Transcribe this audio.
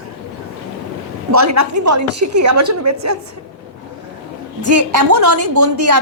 বলেন, আপনি বলেন, সে কি আমার জন্য বেঁচে আছে? যে এমন অনেক বন্দি।